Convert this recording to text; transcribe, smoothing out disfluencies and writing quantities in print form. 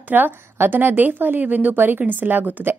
ಆತನ ದೇವಾಲಯವೆಂದು ಪರಿಗಣಿಸಲಾಗುತ್ತದೆ.